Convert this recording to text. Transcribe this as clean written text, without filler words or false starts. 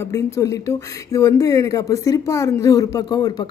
அப்படின்னு சொல்லிட்டு இது வந்து எனக்கு அப்போ சிரிப்பாக இருந்தது ஒரு பக்கம்.